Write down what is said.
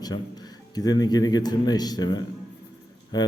Yapacağım. Gideni geri getirme işlemi her